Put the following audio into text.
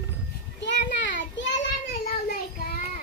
त्याला नाही लावलाय का?